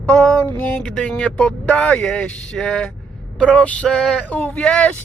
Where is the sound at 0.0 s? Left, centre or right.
Centre.